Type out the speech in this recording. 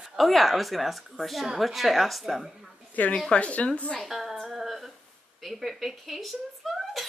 Oh yeah, I was going to ask a question. What should I ask them? Do you have any questions? Favorite vacation spot?